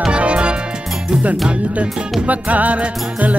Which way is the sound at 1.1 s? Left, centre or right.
Right.